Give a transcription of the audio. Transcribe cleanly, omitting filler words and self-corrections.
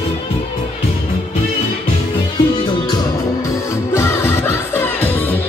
Who you gonna call? Ghostbusters!